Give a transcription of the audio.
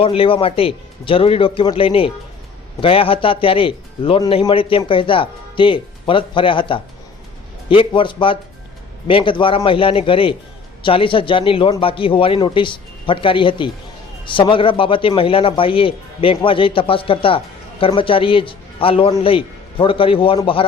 Loan લેવા માટે જરૂરી ડોક્યુમેન્ટ લઈને ગયા હતા, ત્યારે લોન નહીં મળે તેમ કહેતા તે પરત ફર્યા હતા. એક વર્ષ બાદ બેંક દ્વારા મહિલાને ઘરે 40,000ની લોન બાકી હોવાની નોટિસ ફટકારી હતી. સમગ્ર બાબતે મહિલાના ભાઈએ બેંકમાં જઈ તપાસ કરતા કર્મચારીએ જ આ લોન લઈ ફ્રોડ કરી હોવાનું બહાર.